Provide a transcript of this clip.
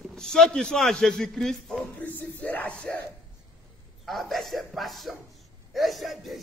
Ceux qui sont à Jésus-Christ ont crucifié la chair avec ses passions et ses désirs.